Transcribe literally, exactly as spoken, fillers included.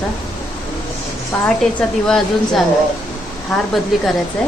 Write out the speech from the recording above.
पहाटेचा दिवा अजून चालू आहे. हार बदली करायचा आहे.